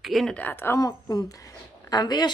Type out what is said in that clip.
Inderdaad, allemaal aan.